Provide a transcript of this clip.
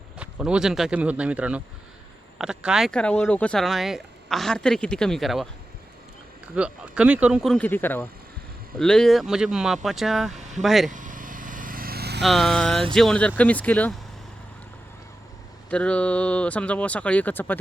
पण वजन काय कमी होत नाही मित्रांनो. आता काय करावं, डोकं चालणार आहे. आहार तरी किती कमी करावा, कमी करून करून किती करावा? लय म्हणजे मापाच्या बाहेर जेवण जर कमीच केलं तर समजा बाबा सकाळी एकच चपाती.